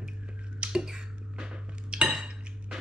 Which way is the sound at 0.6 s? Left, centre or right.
Centre.